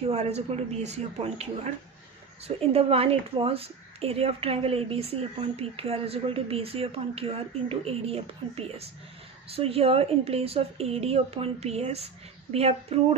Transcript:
QR is equal to BC upon QR. So in the one it was area of triangle ABC upon PQR is equal to BC upon QR into AD upon PS. So here in place of AD upon PS, we have proved.